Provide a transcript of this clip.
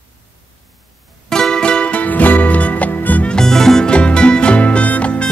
(no speech)